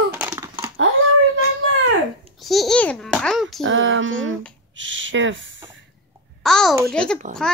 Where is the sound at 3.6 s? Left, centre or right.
Right.